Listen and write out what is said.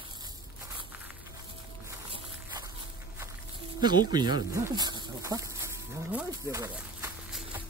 なんか奥にあるの？やばいっすよ、これ。